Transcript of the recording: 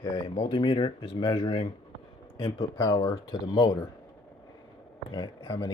Okay, multimeter is measuring input power to the motor. All right, how many